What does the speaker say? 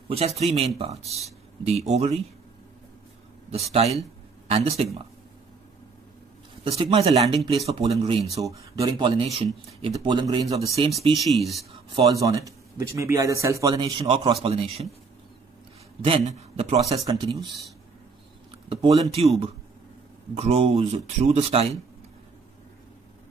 which has three main parts: the ovary, the style, and the stigma. The stigma is a landing place for pollen grains. So during pollination, if the pollen grains of the same species falls on it, which may be either self-pollination or cross-pollination, then the process continues. The pollen tube grows through the style.